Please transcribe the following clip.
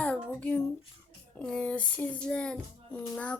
Bugün sizle ne